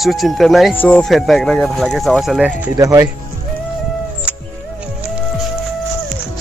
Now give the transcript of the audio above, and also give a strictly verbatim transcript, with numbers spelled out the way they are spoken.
কিছু চিন্তা নাই। সো ফেট বাইক লাগে ভালাকে যাওয়া চলে এটা হয়।